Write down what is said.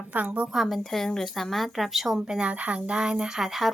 ฟังเพื่อความบันเทิงหรือสามารถรับชมเป็นแนวทางได้นะคะถ้า